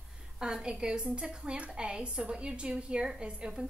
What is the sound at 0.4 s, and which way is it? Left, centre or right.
A woman's voice, centre.